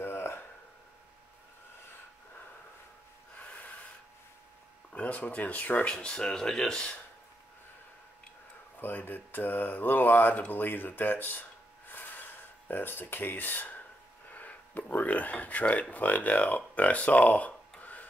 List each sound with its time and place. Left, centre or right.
0.0 s a sound: left
3.3 s snort: left
4.9 s speech: left
8.7 s speech: left
11.9 s a sound: left
14.3 s speech: left